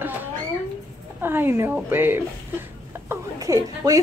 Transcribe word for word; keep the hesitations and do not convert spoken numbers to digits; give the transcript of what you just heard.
I know, babe. Okay. Well, you